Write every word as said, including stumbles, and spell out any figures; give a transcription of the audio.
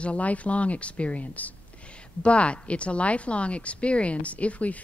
A lifelong experience. But it's a lifelong experience if we